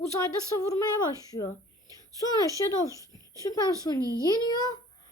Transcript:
Uzayda savurmaya başlıyor. Sonra Shadow Super Sonic'i yeniyor.